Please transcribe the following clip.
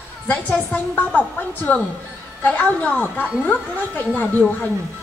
Dãy tre xanh bao bọc quanh trường, cái ao nhỏ cạn nước ngay cạnh nhà điều hành.